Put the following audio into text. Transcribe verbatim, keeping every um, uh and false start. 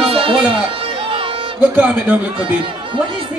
Hold on. Go calm it down a little bit. What is it?